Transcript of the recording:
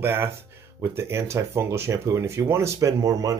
Bath with the antifungal shampoo. And if you want to spend more money,